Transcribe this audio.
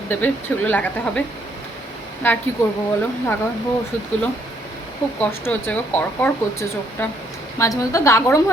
দেবে, সেগুলো লাগাতে হবে। আর কি করবো বলো, লাগাবো ওষুধগুলো। খুব কষ্ট হচ্ছে গো, কড়কড় করছে চোখটা। মাঝে মাঝে তো গা গরম।